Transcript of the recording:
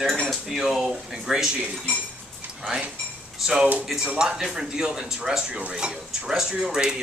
They're going to feel ingratiated to you, right? So it's a lot different deal than terrestrial radio. Terrestrial radio.